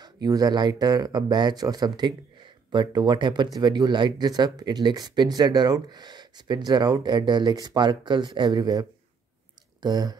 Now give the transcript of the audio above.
Use a lighter, a match or something. But what happens when you light this up, it like spins around and like sparkles everywhere.